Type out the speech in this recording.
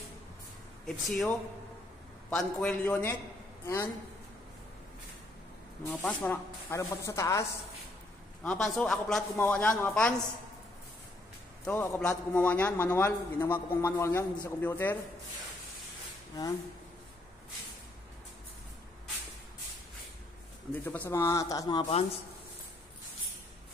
FCU, fan coil unit. Ayan. Mga fans, meron pa ito sa taas. Mga fans, oh, ako lahat gumawa niyan, mga fans. Ito, ako lahat gumawa niyan, manual. Ginawa ko pong manual niyan, hindi sa computer. Ayan. Nandito pa sa mga taas, mga fans.